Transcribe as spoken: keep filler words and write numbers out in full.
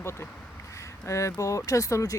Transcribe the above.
Roboty. E, Bo często ludzie